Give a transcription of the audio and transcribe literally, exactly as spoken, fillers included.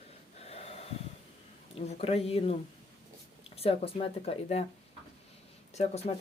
В Україну вся косметика йде. Вся косметика.